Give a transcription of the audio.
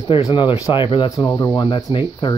There's another Cyber. That's an older one. That's an 830.